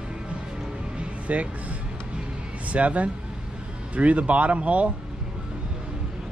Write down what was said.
6, 7, through the bottom hole.